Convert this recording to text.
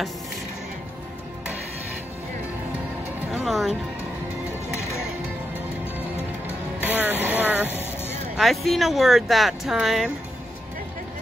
Come on. More, more. I seen a word that time.